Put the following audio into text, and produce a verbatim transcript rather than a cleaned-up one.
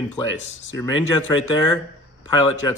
In place. So your main jet's right there, pilot jet's